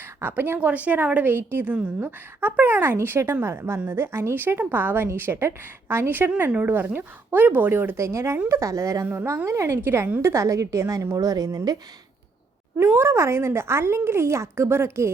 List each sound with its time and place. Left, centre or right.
0.2 s a woman's voice: right
12.7 s speech: right